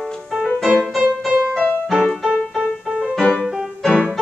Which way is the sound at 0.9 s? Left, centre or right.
Centre.